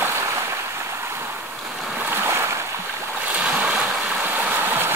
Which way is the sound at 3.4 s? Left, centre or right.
Right.